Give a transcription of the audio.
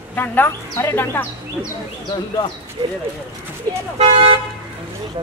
डंडा, अरे डंडा। डंडा।